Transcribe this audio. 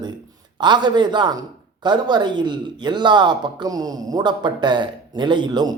ஆகவேதான் கருவறையில் எல்லா பக்கமும் மூடப்பட்ட நிலையிலும்.